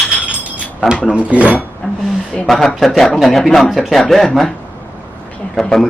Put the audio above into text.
ตำขนมจีนเนาะ ตำขนมเส้น มาครับแซ่บๆต้องกันครับพี่น้องแซ่บๆเด้อมา กับปลาหมึก